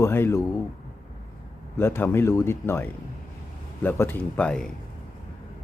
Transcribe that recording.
ให้รู้ แล้วทำให้รู้นิดหน่อย แล้วก็ทิ้งไป